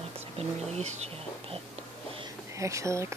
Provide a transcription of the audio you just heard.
Have been released yet, but they actually look